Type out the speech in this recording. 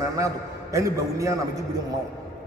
Nana Addo ɛne Bawumia na mede bere mma wo.